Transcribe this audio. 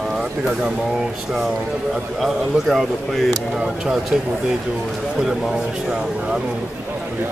I think I got my own style. I look at all the players and I try to take what they do and put it in my own style, but I don't really.